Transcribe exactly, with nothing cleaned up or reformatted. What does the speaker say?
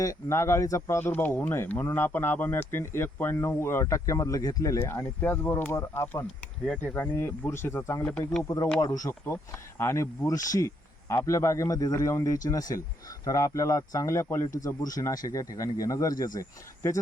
नागाळीचा प्रादुर्भाव होऊ नये म्हणून आपण आबामॅक्टिन एक पॉईंट नऊ टक्क्यामधलं घेतलेले आणि त्याचबरोबर आपण या ठिकाणी बुरशीचा चांगल्यापैकी उपद्रव वाढू शकतो आणि बुरशी आपल्या बागेमध्ये जर येऊन द्यायची नसेल तर आपल्याला चांगल्या क्वालिटीचं बुरशीनाशक या ठिकाणी घेणं गरजेचं आहे. त्याच्या.